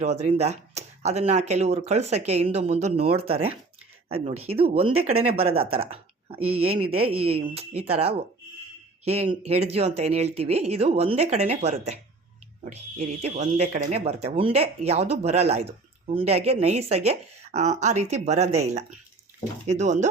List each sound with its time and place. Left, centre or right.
0.0 s speech: right